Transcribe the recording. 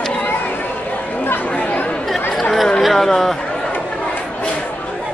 Yeah, you got.